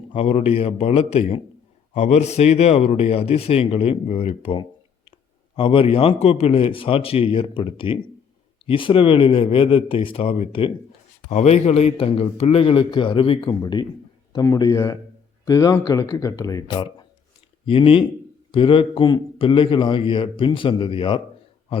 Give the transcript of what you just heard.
அவருடைய பலத்தையும் அவர் செய்த அவருடைய அதிசயங்களையும் விவரிப்போம். அவர் யாக்கோபிலே சாட்சியை ஏற்படுத்தி இஸ்ரவேலிலே வேதத்தை ஸ்தாபித்து அவைகளை தங்கள் பிள்ளைகளுக்கு அறிவிக்கும்படி தம்முடைய பிதாக்களுக்கு கட்டளையிட்டார். இனி பிறக்கும் பிள்ளைகளாகிய பின் சந்ததியார்.